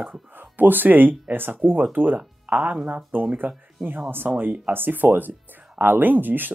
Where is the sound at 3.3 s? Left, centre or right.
Right.